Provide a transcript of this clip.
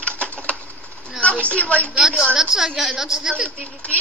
No, Come see my video. That's little. PvP.